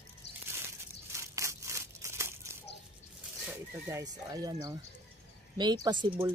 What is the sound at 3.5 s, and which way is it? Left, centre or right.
Speech, centre.